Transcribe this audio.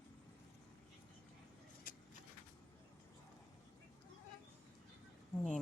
นี่